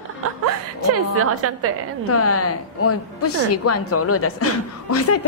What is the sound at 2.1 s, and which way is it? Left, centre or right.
A woman's voice, left.